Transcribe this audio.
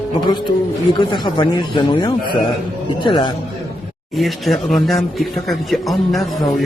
Po prostu jego zachowanie jest żenujące i tyle. I jeszcze oglądałem TikToka, gdzie on nazwał